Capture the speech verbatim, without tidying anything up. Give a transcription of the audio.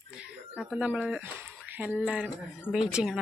അപ്പം നമ്മൾ എല്ലാവരും വെയിറ്റിംഗ് ആണ്.